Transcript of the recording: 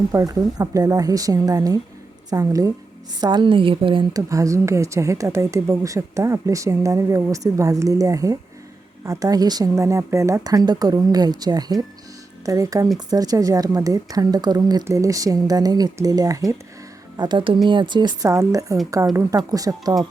पलटून आपल्याला हे शेंगदाणे चांगले साल निघेपर्यंत भाजून घ्यायचे आहेत. आता इथे बघू शकता, आपले शेंगदाणे व्यवस्थित भाजलेले आहे. आता हे शेंगदाणे आपल्याला थंड करून घ्यायचे आहेत. तर एका मिक्सरच्या जारमध्ये थंड करून घेतलेले शेंगदाणे घेतलेले आहेत. आता तुम्ही याचे साल काढून टाकू शकता.